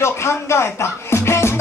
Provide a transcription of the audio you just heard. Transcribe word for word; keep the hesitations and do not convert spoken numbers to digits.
ろ考えた。変。